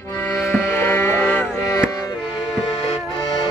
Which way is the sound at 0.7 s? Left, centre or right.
Left.